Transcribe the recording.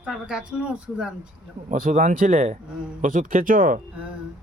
তার কাছে না ওষুধ আনছিল। ওষুধ আনছিলে? ওষুধ খেছো? হ্যাঁ।